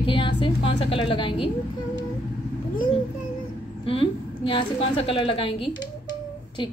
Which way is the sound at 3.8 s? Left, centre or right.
Centre.